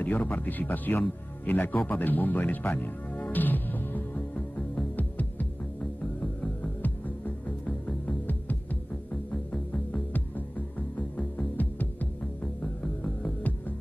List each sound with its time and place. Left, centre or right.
0.0 s speech: left
4.9 s music: left
11.0 s music: left
13.2 s music: left